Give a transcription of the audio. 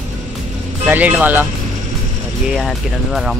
Salad वाला। और ये है किरण।